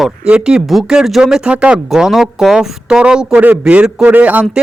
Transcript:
এটি বুকের জমে থাকা ঘন কফ তরল করে বের করে আনতে।